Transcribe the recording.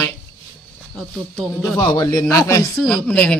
เอาตัวตรง จะฟ้าว่าเรียนหนักเลย เอาข่อยซื้อ มันได้